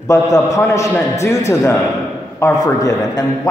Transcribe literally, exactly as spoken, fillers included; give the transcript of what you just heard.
but the punishment due to them are forgiven and